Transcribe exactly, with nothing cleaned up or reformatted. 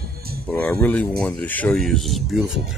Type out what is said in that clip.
But what I really wanted to show you is this beautiful.